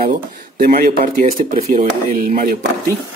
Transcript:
De Mario Party a este prefiero el Mario Party.